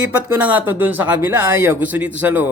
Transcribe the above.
Lipat ko na nga to dun sa kabila, ayaw, gusto dito sa loob.